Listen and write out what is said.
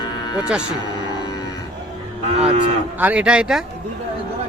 85। আচ্ছা, আর এটা এটা? দুইটা জোড়া।